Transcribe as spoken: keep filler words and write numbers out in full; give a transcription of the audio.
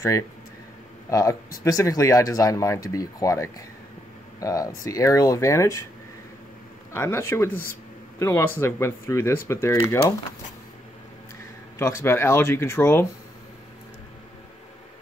Uh, specifically, I designed mine to be aquatic. Uh, let's see, aerial advantage. I'm not sure what this. It's been a while since I went through this, but there you go. Talks about algae control.